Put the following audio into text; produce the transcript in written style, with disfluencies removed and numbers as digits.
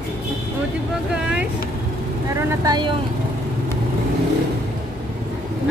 O, diba guys? Meron na tayong